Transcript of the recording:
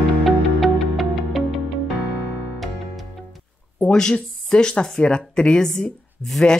Hoje, sexta-feira 13, véspera